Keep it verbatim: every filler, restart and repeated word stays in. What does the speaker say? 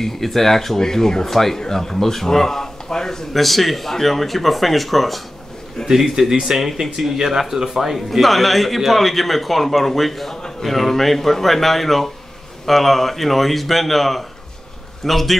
It's an actual doable fight uh, promotionally. Well, let's see. You know, we keep our fingers crossed. Did he did he say anything to you yet after the fight? No, no, he, he yeah. probably give me a call in about a week. You know what I mean? But right now, you know, uh, you know, he's been uh, in those D.